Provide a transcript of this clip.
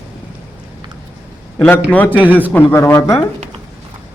ఇలా క్లోజ్ చేసేసుకున్న తర్వాత.